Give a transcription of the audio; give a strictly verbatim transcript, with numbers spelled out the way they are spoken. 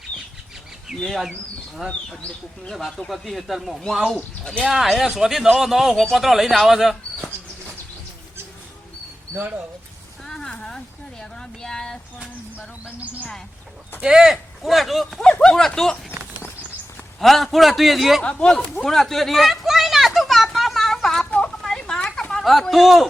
એ આજ હા, એટલે કોકને વાતો કરતી હેતરમાં હું આવું. અલ્યા, એ સોથી નવો નવો હોપતરો લઈને આવે છે. હા હા હા, રેગણો બે આયા પણ બરોબર નહીં આયા. એ કોણ હતું? કોણ હતું? હા, કોણ હતું એ દીએ? હા, બોલ, કોણ હતું એ દીએ? કોઈ ના તું બાપા, મારો બાપો કે મારી માં કે મારો હા, તું.